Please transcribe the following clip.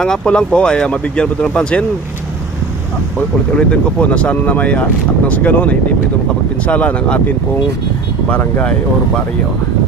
Nga po lang po ay mabigyan po ito ng pansin. Ulit-ulitin ko po na sana na may at nang sa ganun ay hindi po ito makapagpinsala ng atin pong barangay or barrio.